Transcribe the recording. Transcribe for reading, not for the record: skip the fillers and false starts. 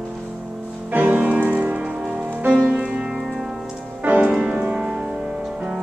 (no speech)